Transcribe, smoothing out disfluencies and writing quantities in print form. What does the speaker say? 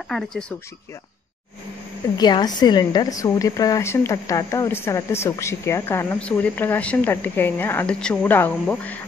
അടച്ച് സൂക്ഷിക്കുക. Gas cylinder സൂര്യപ്രകാശം തട്ടാത്ത ഒരു സ്ഥലത്ത് സൂക്ഷിക്കുക. കാരണം സൂര്യപ്രകാശം തട്ടിക്കഴിഞ്ഞാൽ അത് ചൂടാകുമ്പോൾ